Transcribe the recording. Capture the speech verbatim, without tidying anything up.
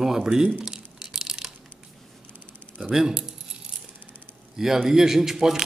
Vão abrir. Tá vendo? E ali a gente pode